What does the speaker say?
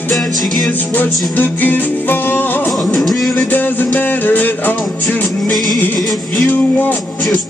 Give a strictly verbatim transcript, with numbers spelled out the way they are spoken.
That she gets what she's looking for. It really doesn't matter at all to me. If you want, just.